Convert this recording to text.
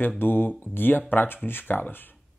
Do Guia Prático de Escalas.